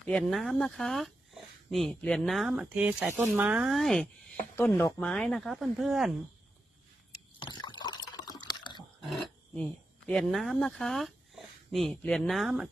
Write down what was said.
เปลี่ยนน้ำนะคะ นี่เปลี่ยนน้ำเทใส่ต้นไม้ ต้นดอกไม้นะคะเพื่อนๆ นี่เปลี่ยนน้ำนะคะ นี่เปลี่ยนน้ำ